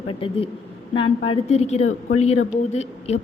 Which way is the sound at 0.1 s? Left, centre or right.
Left.